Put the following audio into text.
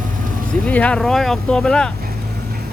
ซีรีส์500 ออกตัวไปแล้ว